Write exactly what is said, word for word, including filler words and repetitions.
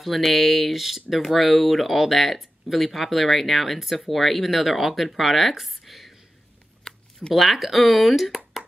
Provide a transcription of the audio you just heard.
Laneige, The Rhode, all that really popular right now in Sephora, even though they're all good products. Black owned.